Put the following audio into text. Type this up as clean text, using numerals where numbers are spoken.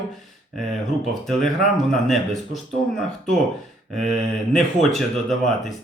Група в Telegram, вона не безкоштовна. Хто не хоче додаватись.